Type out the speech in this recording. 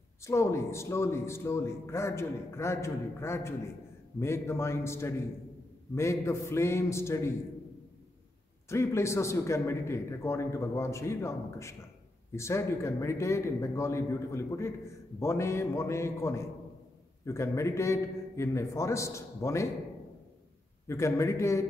Slowly, slowly, slowly, gradually, gradually, gradually, make the mind steady, make the flame steady. Three places you can meditate according to Bhagavan Sri Ramakrishna. He said you can meditate, in Bengali beautifully put it, Bone, Mone, Kone. You can meditate in a forest, Bone. You can meditate